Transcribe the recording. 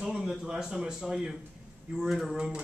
Told him that the last time I saw you, you were in a room with.